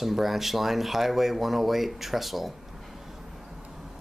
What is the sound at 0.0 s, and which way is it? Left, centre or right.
Speech, centre.